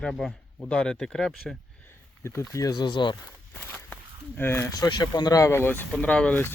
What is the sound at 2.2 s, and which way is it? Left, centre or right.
Speech, left.